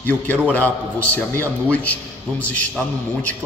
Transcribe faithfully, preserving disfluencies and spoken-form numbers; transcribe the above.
E eu quero orar por você. À meia-noite vamos estar no Monte.